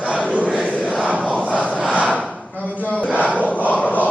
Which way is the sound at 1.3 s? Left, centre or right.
Left.